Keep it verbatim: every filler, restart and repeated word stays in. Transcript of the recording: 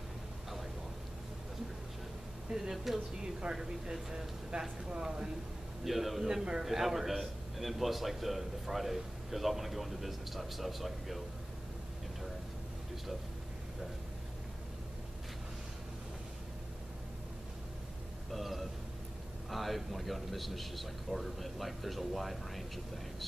I like golf. That's pretty much it. And it appeals to you, Carter, because of the basketball and the Yeah, that would help. number of It'd help with hours. that. And then plus like the the Friday, because I want to go into business type stuff, so I could go intern, do stuff like that. Uh, I want to go into business just like Carter, but like there's a wide range of things.